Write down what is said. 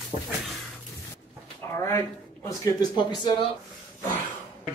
All right, let's get this puppy set up.